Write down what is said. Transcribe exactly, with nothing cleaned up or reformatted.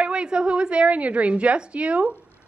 Wait, wait, so who was there in your dream? Just you?